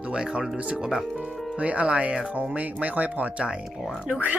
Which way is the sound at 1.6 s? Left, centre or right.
Right.